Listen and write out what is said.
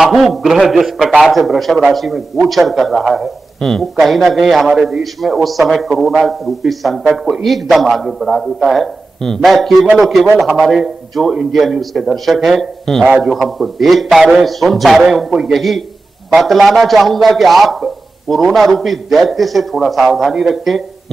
राहु ग्रह जिस प्रकार से वृषभ राशि में गोचर कर रहा है, वो कहीं ना कहीं हमारे देश में उस समय कोरोना रूपी संकट को एकदम आगे बढ़ा देता है। मैं केवल और केवल हमारे जो इंडिया न्यूज के दर्शक हैं, जो हमको देख पा रहे हैं, सुन पा रहे हैं, उनको यही बतलाना चाहूंगा कि आप कोरोना रूपी दैत्य से थोड़ा सावधानी रखें।